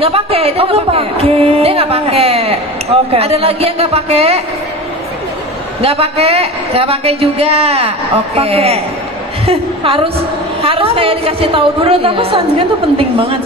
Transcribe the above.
Nggak pakai, dia nggak Oh, nggak pakai. Pakai. Dia nggak pakai. Oke. Ada lagi yang nggak pakai? Nggak pakai? Nggak pakai juga. Oke. Pakai. Harus kayak dikasih tahu dulu. Menurut aku sunscreen tuh penting banget.